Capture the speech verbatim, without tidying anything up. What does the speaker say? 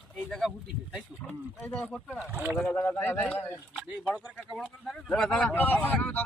এই জায়গা ফুটিছে, তাই তো? এই জায়গা করতে না। এই বড় করে কাকা, বড় করে ধরেন। দাঁড়া, দাঁড়া।